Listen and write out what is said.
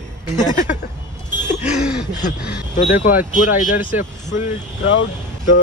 तो देखो आज पूरा इधर से फुल क्राउड। तो।